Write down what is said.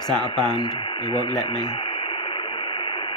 It's out of bound. It won't let me.